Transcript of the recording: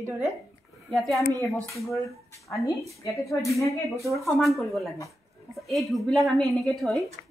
এইদৰে ইয়াতে আমি এই বস্তুবোৰ আনি ইয়াতে থৈ ধুনীয়াকৈ বস্তুবোৰ সমান কৰিব লাগে। এই ধূপবিলাক আমি এনেকৈ থৈ।